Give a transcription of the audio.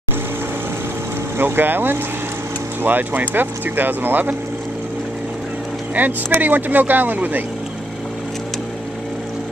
Milk Island, July 25th, 2011. And Smitty went to Milk Island with me.